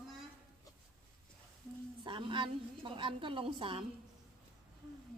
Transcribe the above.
สามอัน บางอันก็ลงสาม